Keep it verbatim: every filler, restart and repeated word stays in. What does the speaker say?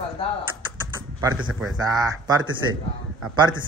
Pártese pues, ah, pártese, apártese.